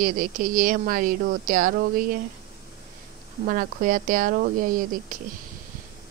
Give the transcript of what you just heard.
ये देखिए, ये हमारी डो तैयार हो गई है, हमारा खोया तैयार हो गया। ये देखिए।